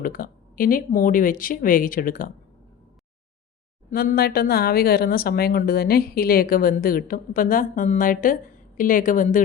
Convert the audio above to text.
കൊടുക്കാം. ഇനി മൂടി വെച്ച് വേവിച്ചെടുക്കാം. നന്നായിട്ടൊന്ന് ആവി കയറുന്ന സമയം കൊണ്ട് തന്നെ ഇലയൊക്കെ വെന്ത് കിട്ടും. അപ്പോൾ എന്താ നന്നായിട്ട് ഇലയൊക്കെ വെന്ത്.